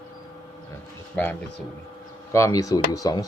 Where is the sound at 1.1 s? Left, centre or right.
Centre.